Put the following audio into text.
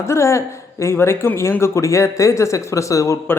மதுரை வரைக்கும் இயங்கக்கூடிய தேஜஸ் எக்ஸ்பிரஸ் உட்பட.